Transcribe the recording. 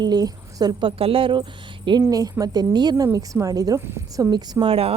ಸ್ವಲ್ಪ ಕಲರು, ಎಣ್ಣೆ ಮತ್ತು ನೀರನ್ನ ಮಿಕ್ಸ್ ಮಾಡಿದರು. So mix.